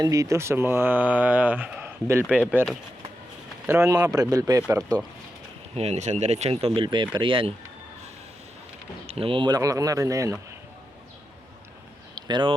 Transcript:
Dito sa mga bell pepper. Ito naman mga pre, bell pepper to. Yan, isang diretsyon to, bell pepper yan. Namumulaklak na rin, ayan, oh. Pero